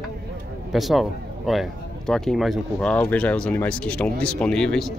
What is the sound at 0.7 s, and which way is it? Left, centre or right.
A man's voice, centre.